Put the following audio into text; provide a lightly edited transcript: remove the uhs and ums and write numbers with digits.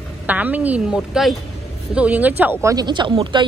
80.000 một cây. Ví dụ những cái chậu, có những cái chậu một cây.